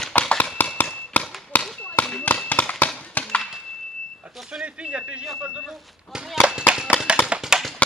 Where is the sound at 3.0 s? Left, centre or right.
Left.